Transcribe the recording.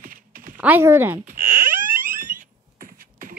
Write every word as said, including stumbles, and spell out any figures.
I heard him.